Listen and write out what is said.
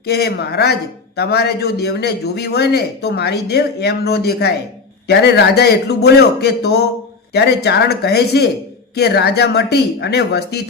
કે હે મહારાજ, તમારે જો દેવને જોવી હોય ને તો મારી દેવ એમ ન દેખાય. ત્યારે રાજા એટલું બોલ્યો કે તો? ત્યારે ચારણ કહે છે કે રાજા મટી અને વસ્તી.